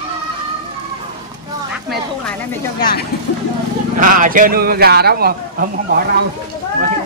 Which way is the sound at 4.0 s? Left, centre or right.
Right.